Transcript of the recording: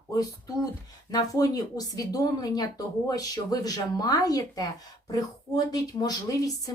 Ось тут, на фоні усвідомлення того, що ви вже маєте, приходить можливість цим.